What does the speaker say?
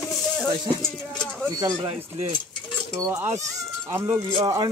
पैसा निकल रहा है इसलिए। तो आज हम लोग।